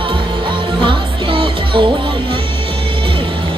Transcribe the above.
ファースト大山。